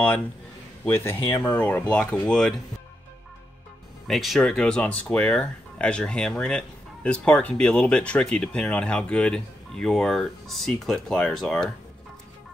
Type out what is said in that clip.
On with a hammer or a block of wood. Make sure it goes on square as you're hammering it. This part can be a little bit tricky depending on how good your C-clip pliers are.